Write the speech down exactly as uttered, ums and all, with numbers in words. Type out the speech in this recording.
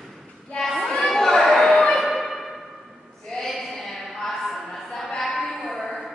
Yes, good boy. Good, Tim. Awesome. Now step back where you were.